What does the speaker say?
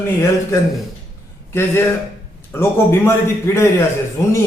Health કેરની કે જે લોકો બીમારીથી પીડાઈ રહ્યા છે, જૂની.